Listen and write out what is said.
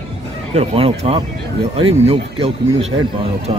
Got a vinyl top. I didn't even know El Caminos had vinyl top.